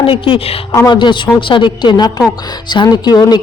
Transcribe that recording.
কি আমাদের সংসার একটি নাটক, জানে কি অনেক।